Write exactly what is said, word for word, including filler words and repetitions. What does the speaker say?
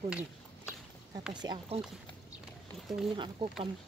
Nih, kata si Akong sebetulnya aku.